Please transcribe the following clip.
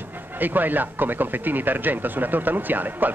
E qua e là, come confettini d'argento su una torta nuziale, qualche